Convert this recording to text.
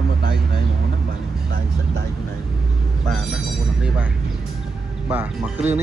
មើលដៃខ្លួនឯងបងប្អូនណាបាទនេះដៃសាច់ដៃខ្លួនឯងបាទណាបងប្អូនអរគ្នាបាទបាទមួយគ្រឿង។